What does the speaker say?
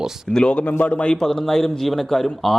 ഇന്ന് ലോകമെമ്പാടുമായി 11,000 ജീവനക്കാരും